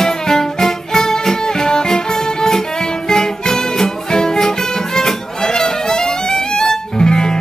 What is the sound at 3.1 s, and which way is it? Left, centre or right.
Music, left.